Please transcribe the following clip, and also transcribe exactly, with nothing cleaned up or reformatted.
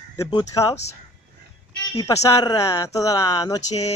The Boot House, y pasar uh, toda la noche.